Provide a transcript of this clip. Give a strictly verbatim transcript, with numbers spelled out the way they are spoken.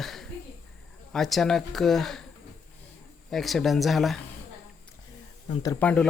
अचानक ॲक्सिडेंट झाला. नंतर पांडूला.